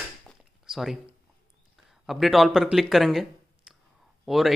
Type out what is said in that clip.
Sorry, update all पर click करेंगे और।